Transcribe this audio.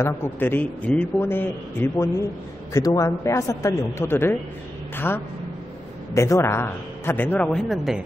연합국들이 일본이 그동안 빼앗았던 영토들을 다 내놓으라, 다 내놓으라고 했는데.